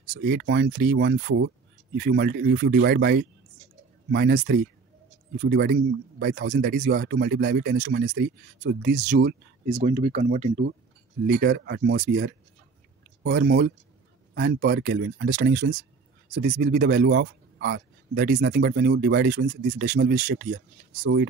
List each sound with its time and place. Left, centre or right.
0.1 s a man's voice: right
5.5 s a man's voice: right
9.7 s speech: right
11.2 s a man's voice: right
16.3 s a man's voice: right